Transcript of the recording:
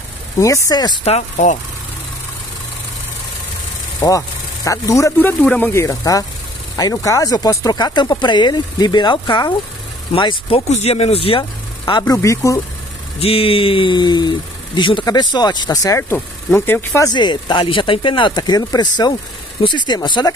Em excesso, tá? Ó. Ó, tá dura, dura, dura a mangueira, tá? Aí no caso eu posso trocar a tampa pra ele, liberar o carro, mas poucos dias, menos dia, abre o bico de junta cabeçote, tá certo? Não tem o que fazer, tá? Ali já tá empenado, tá criando pressão no sistema. Só.